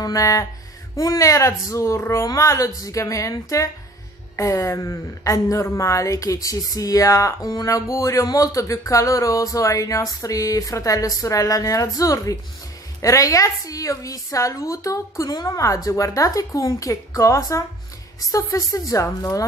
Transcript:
Non è un nerazzurro, ma logicamente è normale che ci sia un augurio molto più caloroso ai nostri fratelli e sorelle nerazzurri. Ragazzi, io vi saluto con un omaggio, guardate con che cosa sto festeggiando la